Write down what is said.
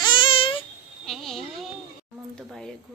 মাম তো বাইরে।